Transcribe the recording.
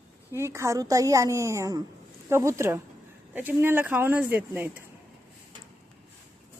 ही खारुताई आणि कबूतर त्या चिमण्याला खाऊनच देत नाहीत.